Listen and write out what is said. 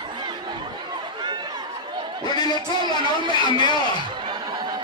Uniletee mwanaume ameoa.